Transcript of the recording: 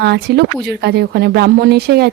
ছিল পুজোর কাজে, ওখানে ব্রাহ্মণ এসে গেছে।